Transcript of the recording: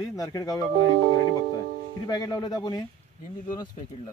Narkhed Gavi आपण variety बघताय. किती पॅकेट लावले आपण हे? हे मी दोनच पॅकेट.